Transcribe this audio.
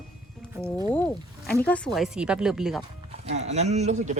โอ้อันนี้ก็สวยสีแบบเหลือบ อันนั้นรู้สึกจะ